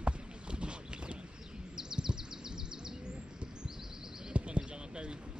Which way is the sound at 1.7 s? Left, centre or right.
Right.